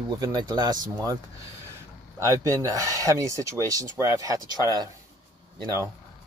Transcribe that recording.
Within like the last month, I've been having these situations where I've had to try to, you know,